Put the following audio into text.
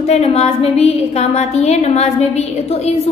नमाज में भी काम आती हैं, नमाज में भी। तो इन।